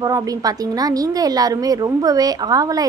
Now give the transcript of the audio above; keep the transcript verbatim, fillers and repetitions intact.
போகிறோம் அப்படின்னு பார்த்தீங்கன்னா, நீங்கள் எல்லாருமே ரொம்பவே ஆவலாக.